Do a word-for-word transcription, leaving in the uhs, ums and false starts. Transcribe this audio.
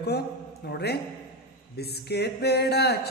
ನೋಡ್ರಿ, ಬಿಸ್ಕೆಟ್ ಬೇಡ.